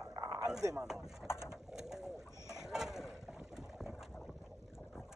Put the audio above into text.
Grande, mano. Oh, shit.